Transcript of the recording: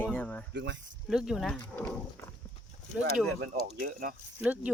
เนี่ยมา ลึกไหม ลึกอยู่นะ ลึกอยู่ เลือดมันออกเยอะเนาะ ลึกอยู่